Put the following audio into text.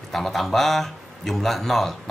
Ditambah-tambah jumlah 0.